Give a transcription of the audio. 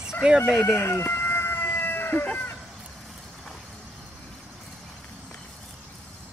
Steer baby.